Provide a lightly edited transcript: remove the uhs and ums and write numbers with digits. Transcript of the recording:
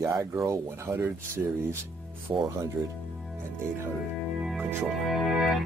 The iGrow 100 Series 400 and 800 controller.